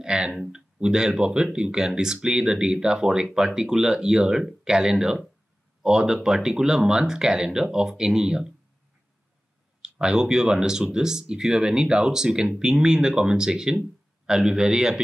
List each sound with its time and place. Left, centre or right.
0.0 s speech: centre
9.8 s speech: centre